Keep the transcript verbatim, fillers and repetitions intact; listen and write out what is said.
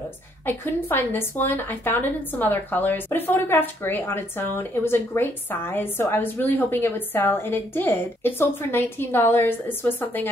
I couldn't find this one. I found it in some other colors, but it photographed great on its own. It was a great size, so I was really hoping it would sell, and it did. It sold for nineteen dollars. This was something